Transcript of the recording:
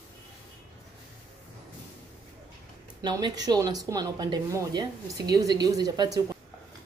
Na make sure unasukuma na upande mmoja, usigeuze geuze chapati huko.